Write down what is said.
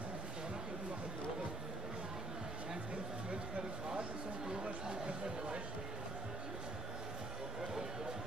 Vorne machen durch. Gerade so durchschmücken können, weißt du?